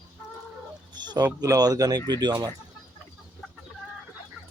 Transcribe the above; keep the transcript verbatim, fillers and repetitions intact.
সবগুলো organic video আমার।